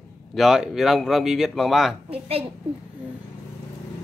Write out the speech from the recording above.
Giỏi, vì răng bi viết bằng ba. Bi tinh.